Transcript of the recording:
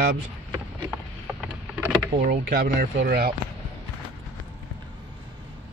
Pull our old cabin air filter out.